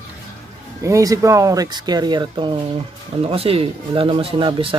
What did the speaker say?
Iniisip ko kung Rex Carrier tong ano kasi wala naman sinabi sa